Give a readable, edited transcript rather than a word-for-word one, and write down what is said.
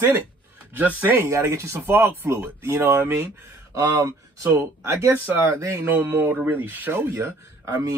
In it. Just saying, you got to get you some fog fluid. You know what I mean? So I guess there ain't no more to really show you. I mean,